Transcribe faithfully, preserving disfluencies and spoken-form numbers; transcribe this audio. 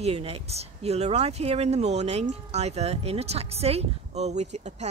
Unit. You'll arrive here in the morning, either in a taxi or with a pair.